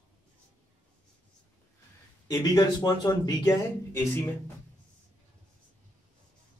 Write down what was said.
AB का response on B क्या है, AC में।